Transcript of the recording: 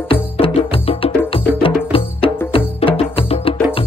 (no speech)